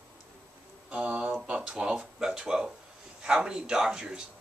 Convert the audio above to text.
About 12. About 12. How many doctors